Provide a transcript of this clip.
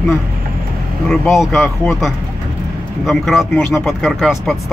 Рыбалка, охота. Домкрат можно под каркас подставить.